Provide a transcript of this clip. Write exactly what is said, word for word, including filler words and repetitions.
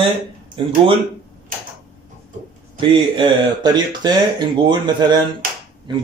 نقول في طريقته، نقول مثلا.